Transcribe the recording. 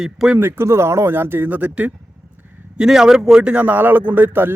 ഇപ്പോഴും നിൽക്കുന്നതാണോ ഞാൻ ചെയ്യുന്ന തെറ്റ്? ഇനി അവരെ പോയിട്ട് ഞാൻ നാലാളെ കൊണ്ടുപോയി.